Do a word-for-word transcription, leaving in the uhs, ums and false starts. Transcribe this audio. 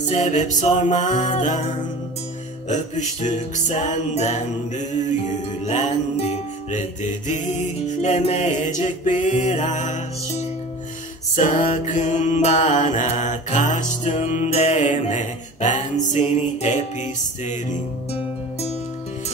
Sebep sormadan öpüştük, senden büyülendim. Reddedilemeyecek bir aşk. Sakın bana kaçtın deme, ben seni hep isterim.